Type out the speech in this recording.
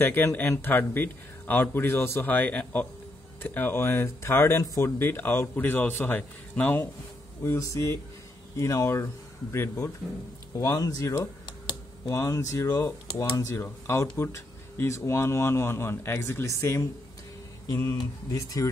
Second and third bit output is also high, third and fourth bit output is also high. Now we will see in our breadboard 1 0 1 0 1 0, output is 1 1 1 1, exactly same in this theory.